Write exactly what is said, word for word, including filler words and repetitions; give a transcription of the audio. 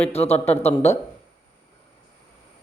Metre തൊട്ടടുത്തുണ്ട്.